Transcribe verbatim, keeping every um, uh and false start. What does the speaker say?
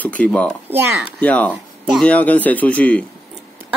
出去无？要。要。明天要跟谁出去？